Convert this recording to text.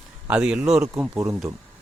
அது எல்லோருக்கும் பொருந்தும்.